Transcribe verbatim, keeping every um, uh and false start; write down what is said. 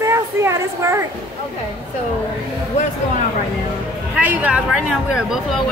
Out, see how this works. Okay, so what's going on right now? Hey, you guys, right now we're at Buffalo.